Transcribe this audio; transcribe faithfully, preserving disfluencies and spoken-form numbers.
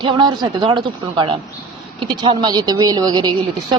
ठेवणारच नाही, ते झाडच उपटून काढा. किती छान माझे इथे वेल वगैरे गेले होते.